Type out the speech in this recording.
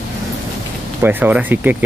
Pues ahora sí que